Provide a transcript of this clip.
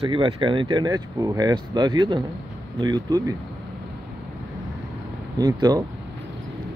Isso aqui vai ficar na internet pro resto da vida, né? No YouTube. Então,